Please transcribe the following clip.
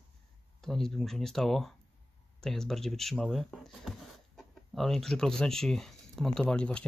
To nic by mu się nie stało. Ten jest bardziej wytrzymały. Ale niektórzy producenci montowali właśnie.